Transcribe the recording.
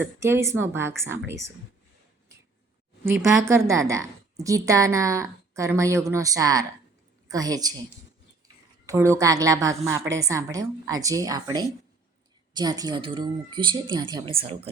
27મો ભાગ સાંભળીશું. વિભાકર દાદા ગીતાના કર્મયોગનો સાર કહે છે. થોડોક આગલા ભાગમાં આપણે સાંભળ્યો, આજે આપણે જ્યાંથી અધૂરું મૂક્યું છે ત્યાંથી આપણે શરૂ કરીએ.